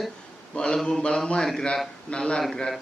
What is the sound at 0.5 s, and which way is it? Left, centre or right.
A man's voice, left.